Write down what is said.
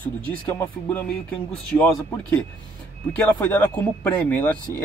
Do DISC é uma figura meio que angustiosa. Por quê? Porque ela foi dada como prêmio, ela